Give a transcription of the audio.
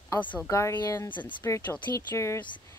Also guardians and spiritual teachers.